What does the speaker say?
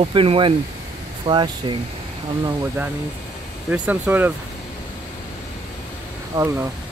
Open when flashing. I don't know what that means. There's some sort of, I don't know.